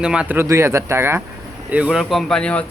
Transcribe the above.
মাত্র 2000 টাকা। এগুলোর কোম্পানি হচ্ছে।